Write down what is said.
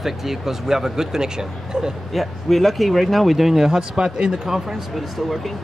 Perfectly, because we have a good connection. Yeah, we're lucky right now. We're doing a hotspot in the conference, but it's still working.